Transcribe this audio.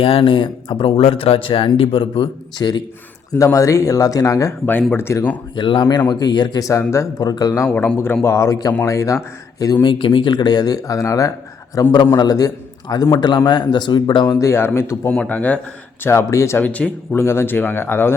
தேன், அப்புறம் உலர் திராட்சை, அண்டி பருப்பு, செரி, இந்த மாதிரி எல்லாத்தையும் நாங்கள் பயன்படுத்தியிருக்கோம். எல்லாமே நமக்கு இயற்கை சார்ந்த பொருட்கள் தான். உடம்புக்கு ரொம்ப ஆரோக்கியமானது தான். எதுவுமே கெமிக்கல் கிடையாது. அதனால் ரொம்ப ரொம்ப நல்லது. அது மட்டும் இல்லாமல் இந்த ஸ்வீட் படை வந்து யாருமே துப்ப மாட்டாங்க. அப்படியே சவிச்சு விழுங்க தான் செய்வாங்க. அதாவது.